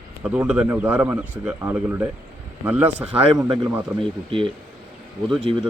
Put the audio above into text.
അതുകൊണ്ട് തന്നെ ഉദാര മനസ്സ് ആളുകളുടെ നല്ല സഹായമുണ്ടെങ്കിൽ മാത്രമേ ഈ കുട്ടിയെ പൊതുജീവിത.